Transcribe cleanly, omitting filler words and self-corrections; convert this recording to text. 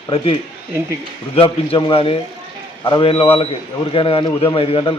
ప్రతి ఇంటికి వృద్ధాప్య పింఛం కానీ 60 ఏళ్ళ వాళ్ళకి ఎవరికైనా కానీ ఉదయం 5 గంటలకు.